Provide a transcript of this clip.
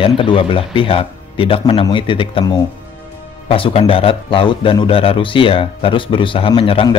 Kedua belah pihak tidak menemui titik temu. Pasukan darat, laut, dan udara Rusia terus berusaha menyerang.